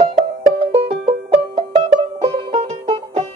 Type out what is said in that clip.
(no speech)